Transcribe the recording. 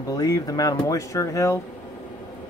Believe the amount of moisture it held.